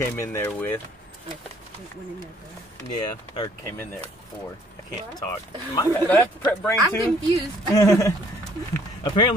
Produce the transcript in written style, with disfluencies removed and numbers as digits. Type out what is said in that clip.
Came in there with. Went in there for. Yeah, or came in there for. I can't talk. Am I that prep brain I'm too? confused. Apparently.